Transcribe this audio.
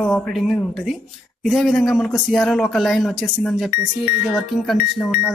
Operating ఉంటుంది. ఇదే విధంగా మనకు సిఆర్ఎల్ ఒక లైన్ వచ్చేసిందని చెప్పేసి ఇది వర్కింగ్ కండిషన్ ఉన్న.